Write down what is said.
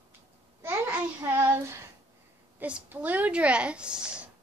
Then I have this blue dress.